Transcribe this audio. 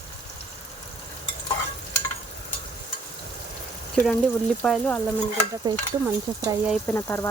చూడండి, ఉల్లిపాయలు అల్లం ఎల్లిగడ్డ పేస్ట్ మంచిగా ఫ్రై అయిపోయిన తర్వాత.